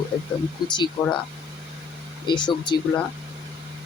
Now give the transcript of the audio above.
একদম কুচি করা এই সবজিগুলা।